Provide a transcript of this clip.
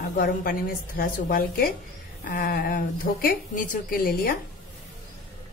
गर्म पानी में थोड़ा सा उबाल के धो के निचोड़ के ले लिया।